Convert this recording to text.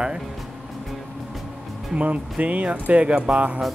Mantenha, pega a barra.